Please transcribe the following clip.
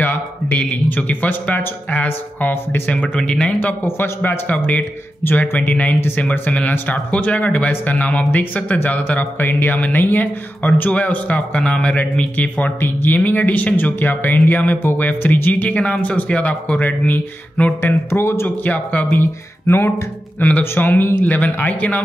Daily, जो कि first batch as of December 29। तो आपको फर्स्ट बैच का अपडेट जो है 29 दिसंबर से मिलना स्टार्ट हो जाएगा। डिवाइस का नाम आप देख सकते हैं, ज़्यादातर आपका इंडिया में नहीं है, और जो है उसका आपका नाम है Redmi K40 Gaming Edition, जो कि आपका इंडिया में Poco F3 GT के नाम से। उसके बाद आपको Redmi Note 10 Pro, जो कि आपका अभी Note मतलब Xiaomi 11i के नाम।